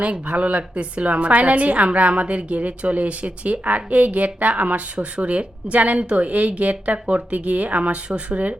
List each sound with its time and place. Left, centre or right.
0.0 s a woman's voice: right